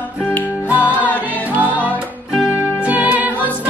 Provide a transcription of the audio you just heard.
Hare hoi, je hojpana.